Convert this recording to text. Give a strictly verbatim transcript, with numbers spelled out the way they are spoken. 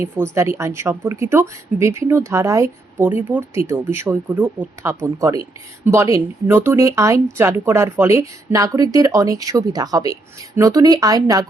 ফৌজদারি আইন সম্পর্কিত বিভিন্ন ধারায় পরিবর্তিত বিষয়গুলো উত্থাপন করেন। বলেন, নতুন এই আইন চালু করার ফলে নাগরিকদের অনেক সুবিধা হবে। নতুন এই আইন।